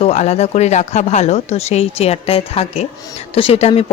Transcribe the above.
আলাদা করে রাখা ভালো, তো সেই চেয়ারটায় থাকে, তো সেটা আমি।